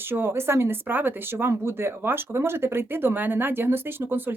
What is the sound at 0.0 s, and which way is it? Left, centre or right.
Speech, right.